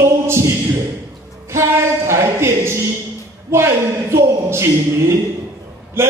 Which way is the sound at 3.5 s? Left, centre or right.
Right.